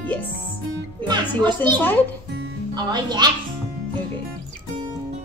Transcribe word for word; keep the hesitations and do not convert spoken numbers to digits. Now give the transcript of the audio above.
Yes. You want to see what's inside? Oh, yes. Okay.